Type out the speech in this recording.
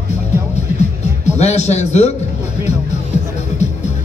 Versenyzők.